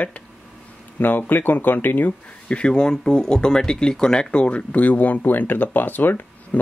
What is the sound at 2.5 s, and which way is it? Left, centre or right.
Speech, centre.